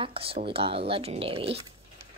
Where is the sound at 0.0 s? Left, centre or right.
Centre.